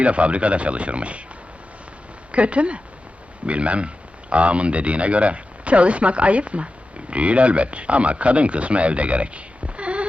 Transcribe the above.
Fabrikada çalışırmış. Kötü mü? Bilmem, ağamın dediğine göre. Çalışmak ayıp mı? Değil elbet, ama kadın kısmı evde gerek.